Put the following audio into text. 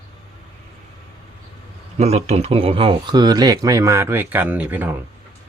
มันลดต้นทุนของเฮาคือเลขไม่มาด้วยกันนี่พี่น้อง